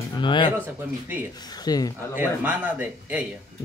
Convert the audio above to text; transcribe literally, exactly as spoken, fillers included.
No era. Pero se fue mi tía, Sí. Hermana de ella.